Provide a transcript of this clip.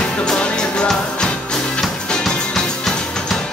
The money run.